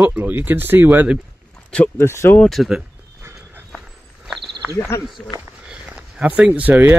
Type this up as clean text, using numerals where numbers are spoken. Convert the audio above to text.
Look, you can see where they took the saw to them. Is it handsaw? I think so, yeah.